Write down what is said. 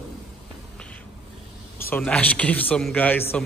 So Nash gave some guy some